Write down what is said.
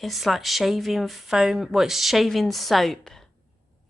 It's like shaving foam, well, it's shaving soap.